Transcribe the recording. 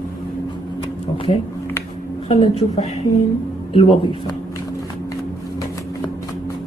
Okay، خلينا نشوف الحين الوظيفة.